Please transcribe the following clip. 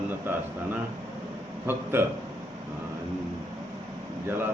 असताना फक्त ज्याला.